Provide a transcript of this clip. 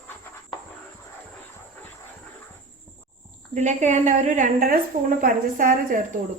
ഇതിലേക്ക് ഞാൻ ഒരു 2.5 സ്പൂണ് പഞ്ചസാര ചേർത്ത് കൊടുക്കും.